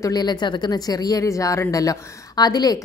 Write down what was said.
വെളുത്തുള്ളിയെല്ലാം ചതക്കുന്ന ചെറിയൊരു ജാറുണ്ടല്ലോ, അതിലേക്ക്.